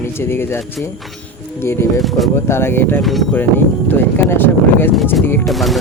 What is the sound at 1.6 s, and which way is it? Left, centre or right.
Speech, left.